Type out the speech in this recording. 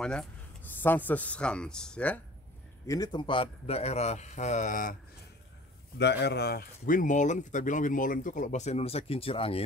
Namanya Zaanse Schans ya. Ini tempat daerah Windmolen, kita bilang Windmolen itu kalau bahasa Indonesia kincir angin.